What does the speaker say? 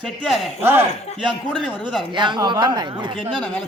செட்டியாரே, என் கூட நீ வருவதா இருந்தா உனக்கு என்னென்ன வேலை?